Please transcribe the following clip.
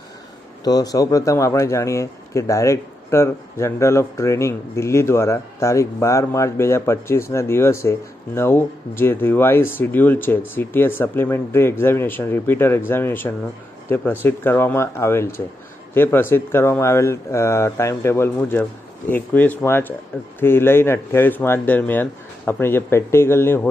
તો સૌપ્રથમ આપણે જાણીએ કે director general of training, Delhi દ્વારા તારીખ 12 માર્ચ 2025ના દિવસે નવું જે રિવાઇઝ શિડ્યુલ છે CTS supplementary examination, repeater એક્ઝામિનેશનનું, તે પ્રસિદ્ધ કરવામાં આવેલ છે. તે પ્રસિદ્ધ કરવામાં આવેલ ટાઈમ ટેબલ મુજબ 21 માર્ચથી લઈને 28 માર્ચ દરમિયાન આપણી જે પ્રેક્ટિકલની.